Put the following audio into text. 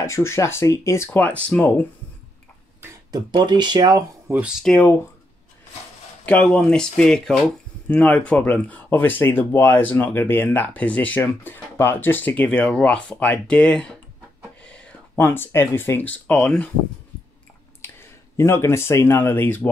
Actual chassis is quite small. The Bodyshell will still go on this vehicle, no problem. Obviously the wires are not going to be in that position, but just to give you a rough idea, once everything's on, you're not going to see none of these